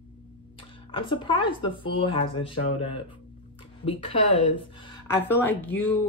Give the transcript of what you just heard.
I'm surprised the Fool hasn't showed up, because I feel like you